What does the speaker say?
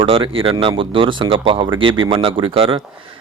Goudar, Iranna Mudnur, Sangappa ಹಾವರ್ಗಿ, Bhimanna Gurikar.